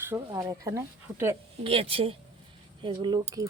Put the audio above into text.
আর এখানে ফুটে গিয়েছে, এগুলো কি।